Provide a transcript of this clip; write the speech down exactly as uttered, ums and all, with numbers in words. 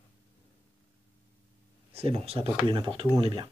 C'est bon, ça n'a pas coulé n'importe où, on est bien.